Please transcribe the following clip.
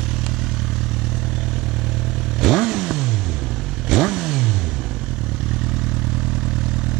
(no speech)